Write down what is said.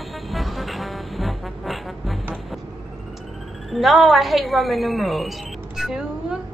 No, I hate Roman numerals. 2.